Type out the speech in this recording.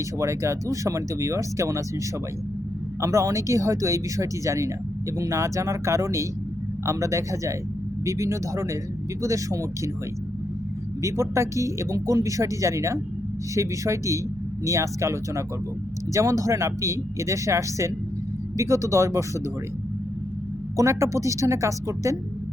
বারাকাতু। সম্মানিত ভিউয়ার্স, কেমন আছেন সবাই? আমরা অনেকেই হয়তো এই বিষয়টি জানি না এবং না জানার কারণেই আমরা দেখা যায় বিভিন্ন ধরনের বিপদের সম্মুখীন হই। বিপদটা কি এবং কোন বিষয়টি জানি না, সেই বিষয়টি নিয়ে আজকে আলোচনা করব। যেমন ধরেন, আপনি এদেশে আসছেন বিগত 10 বছর ধরে কোনো একটা প্রতিষ্ঠানে কাজ করতেন।